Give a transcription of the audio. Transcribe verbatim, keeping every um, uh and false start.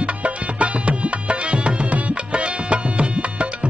(no speech)